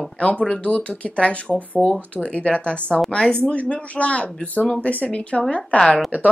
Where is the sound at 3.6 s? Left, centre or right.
Left.